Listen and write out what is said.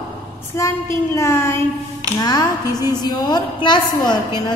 Slanting line. Now this is your class work and.